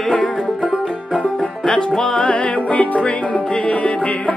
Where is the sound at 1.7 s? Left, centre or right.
Left.